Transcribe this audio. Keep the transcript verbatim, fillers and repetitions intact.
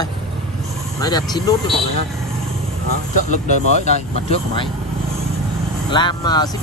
Máy đẹp chín nút cho mọi người ha. Đó, trợ lực đời mới đây, mặt trước của máy. Lam uh, xích.